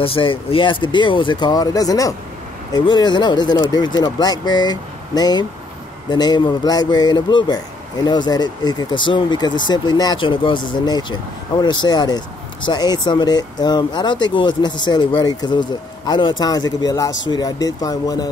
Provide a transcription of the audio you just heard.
I say, when you ask a deer what was it called, it doesn't know. It really doesn't know. It doesn't know the difference between a blackberry name, the name of a blackberry, and a blueberry. It knows that it can consume because it's simply natural and it grows in nature. I wanted to say all this. So I ate some of it. I don't think it was necessarily ready because it was. I know at times it could be a lot sweeter. I did find one.